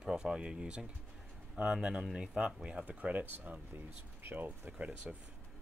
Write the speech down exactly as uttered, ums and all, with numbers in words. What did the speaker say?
Profile you're using. And then underneath that we have the credits, and these show the credits of